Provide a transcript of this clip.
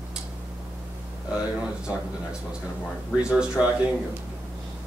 I don't have to talk about the next one, it's kind of boring. Resource tracking.